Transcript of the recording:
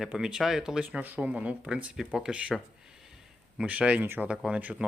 Не помічаю то лишнього шуму. Ну, в принципі, поки що мишей нічого такого не чутно.